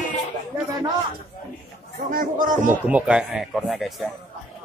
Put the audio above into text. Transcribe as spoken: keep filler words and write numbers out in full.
Gemuk-gemuk kayak ekornya guys ya.